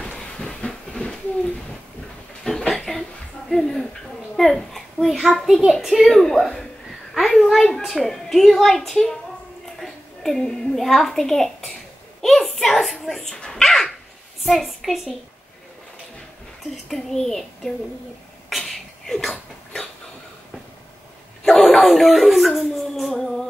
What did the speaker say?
No, we have to get two. I like two. Do you like two? Then we have to get. It's so squishy. Ah! So squishy. Just don't eat it. Don't eat it. No, no, no, no, no, no, no, no.